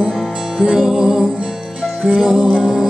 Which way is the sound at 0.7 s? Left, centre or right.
Centre.